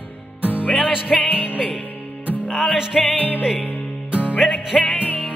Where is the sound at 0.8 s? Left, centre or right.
Left.